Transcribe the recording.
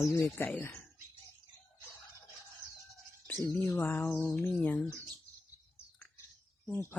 อยู่ไกลๆ สิมีวาวมีหยัง โอ้